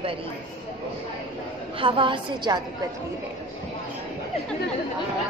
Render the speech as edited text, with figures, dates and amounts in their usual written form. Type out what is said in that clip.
परी हवा से जादू करती है।